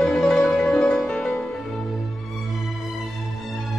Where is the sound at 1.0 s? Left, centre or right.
Centre.